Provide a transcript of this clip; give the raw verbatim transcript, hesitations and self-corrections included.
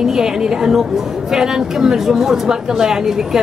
يعني لأنه فعلا كم الجمهور تبارك الله يعني اللي كان.